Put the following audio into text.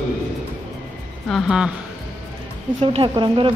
ହଁ, ଏସବୁ ଠାକୁରଙ୍କର।